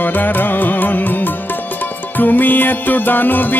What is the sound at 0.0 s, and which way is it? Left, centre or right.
Music, left.